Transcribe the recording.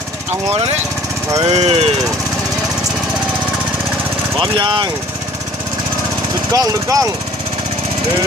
เอาหัวแล้วเนี่ยเฮ้ย พร้อมยัง ดูกล้องดูกล้อง